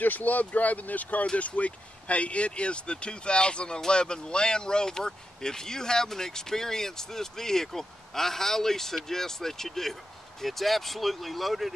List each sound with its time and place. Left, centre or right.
0.0 s speech: left; by 11.7 s centre